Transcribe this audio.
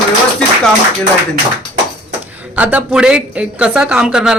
व्यवस्थित काम केलं आहे त्यांनी. आता पुढे कसा काम करणार?